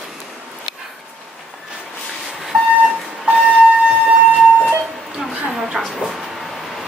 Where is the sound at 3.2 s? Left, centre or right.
Right.